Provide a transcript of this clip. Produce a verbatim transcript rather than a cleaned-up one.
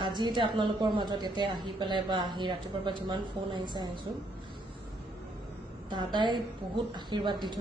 আজি এতিয়া আপোনালোকৰ মাজত ইয়াতে আহি পেলাই বা আহি ৰাতিপুৱাৰ পৰা যিমান ফোন আহিছে আহিছোঁ, দাদাই বহুত আশীৰ্বাদ দি থৈ।